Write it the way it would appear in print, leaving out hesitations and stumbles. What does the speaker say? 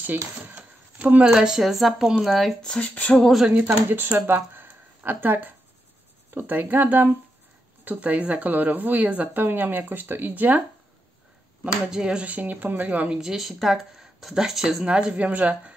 Pomylę się, zapomnę, coś przełożę nie tam, gdzie trzeba. A tak, tutaj gadam, tutaj zakolorowuję, zapełniam, jakoś to idzie. Mam nadzieję, że się nie pomyliłam nigdzie. Jeśli tak, to dajcie znać. Wiem, że